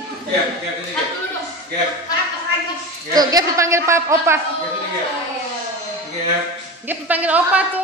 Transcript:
Gap, gap ini gap. Gap. Tuh, Gap dipanggil Pap Opa. Gap ini gap. Gap. Gap dipanggil Opa tuh.